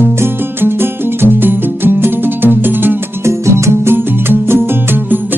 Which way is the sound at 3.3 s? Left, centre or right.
Right.